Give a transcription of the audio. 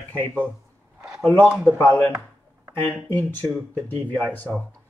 Cable along the balun and into the DVI itself.